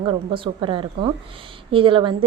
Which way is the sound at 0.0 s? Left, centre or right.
Right.